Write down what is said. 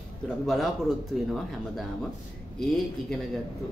ඒතර අපි බලාපොරොත්තු වෙනවා හැමදාම ඒ ඉගෙනගත්තු.